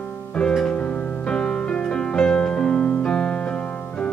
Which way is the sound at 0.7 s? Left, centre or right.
Left.